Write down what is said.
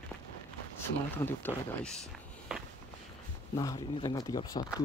Selamat datang di Utara guys. Nah, hari ini tanggal 31.